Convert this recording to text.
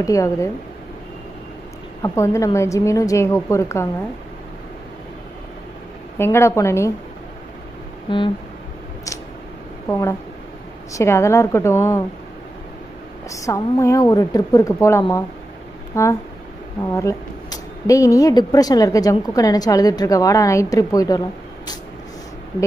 ஆகுது. அப்போ வந்து நம்ம ஜிமினும் ஜே ஹோப்பும் இருக்காங்க. எங்கடா போன நீ? ம் போங்கடா. சரி அதெல்லாம் இருக்கட்டும், செம்மையாக ஒரு ட்ரிப் இருக்குது, போகலாமா? ஆ நான் வரல. டேய் நீயே டிப்ரெஷனில் இருக்க, ஜங்குக்கை நினச்சி அழுதுட்ருக்க, வாடா நைட் ட்ரிப் போயிட்டு வரலாம்.